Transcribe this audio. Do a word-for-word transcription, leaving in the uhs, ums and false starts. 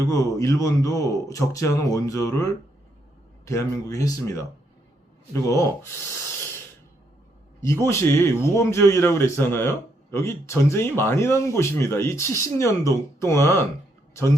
그리고 일본도 적지 않은 원조를 대한민국에 했습니다. 그리고 이곳이 우범지역이라고 그랬잖아요. 여기 전쟁이 많이 나는 곳입니다. 이 칠십 년 동안 전